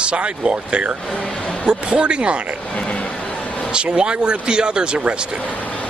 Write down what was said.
Sidewalk there, reporting on it. So why weren't the others arrested?